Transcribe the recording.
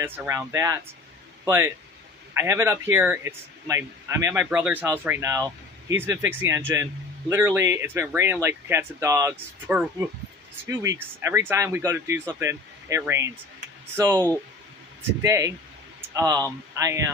Around that. But I have it up here. I'm at my brother's house right now. He's been fixing the engine. Literally, it's been raining like cats and dogs for 2 weeks. Every time we go to do something, it rains. So today, I am.